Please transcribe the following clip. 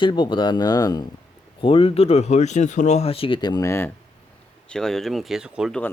실버보다는 골드를 훨씬 선호하시기 때문에 제가 요즘 계속 골드가.